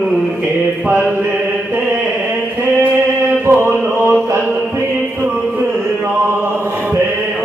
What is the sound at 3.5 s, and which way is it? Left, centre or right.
Mantra, right.